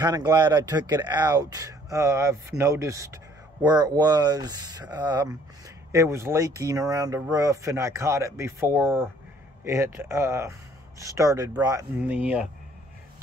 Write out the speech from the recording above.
Kind of glad I took it out. I've noticed where it was. It was leaking around the roof, and I caught it before it started rotting the